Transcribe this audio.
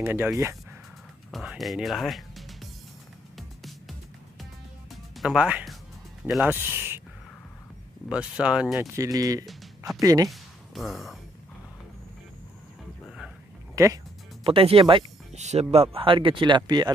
Dengan jari ya. Yang inilah. Nampak eh? Jelas besarnya cili api ni. Okey, potensi yang baik sebab harga cili api.